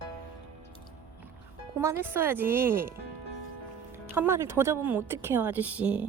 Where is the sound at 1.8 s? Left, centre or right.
Centre.